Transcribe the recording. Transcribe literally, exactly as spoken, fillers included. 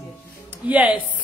Yes.